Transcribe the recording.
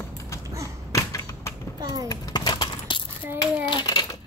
Bye. Bye.